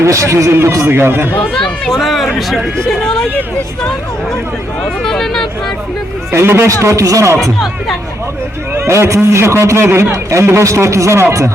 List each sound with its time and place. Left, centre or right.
0.0 s a man's voice: right
0.9 s speech: right
1.5 s speech: centre
5.0 s speech: centre
6.3 s speech: right
6.8 s a man's voice: right
8.8 s a man's voice: right